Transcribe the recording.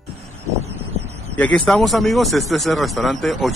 Y aquí estamos, amigos, este es el restaurante